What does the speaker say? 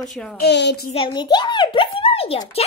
E ci salutiamo al prossimo video. Ciao!